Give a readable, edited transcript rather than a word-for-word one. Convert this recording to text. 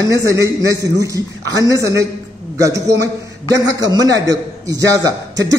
Hannunsa ne na suluki, a hannunsa na gaji komai. Don haka muna da ijaza ta duk.